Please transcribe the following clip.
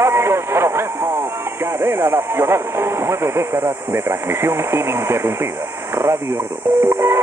Radio Progreso, cadena nacional. 9 décadas de transmisión ininterrumpida. Radio Reloj.